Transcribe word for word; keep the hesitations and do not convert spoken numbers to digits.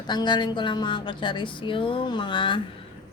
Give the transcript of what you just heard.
Tanggalin ko lang mga kacharis yung mga